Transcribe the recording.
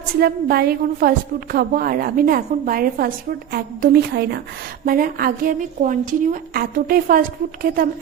ভাবছিলাম বাইরে কোনো ফাস্টফুড খাবো, আর আমি না এখন বাইরে ফাস্টফুড একদমই খাই না। মানে আগে আমি কন্টিনিউ এতটাই ফাস্টফুড খেতাম।